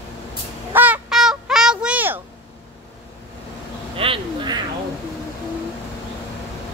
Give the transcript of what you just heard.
How will? And wow.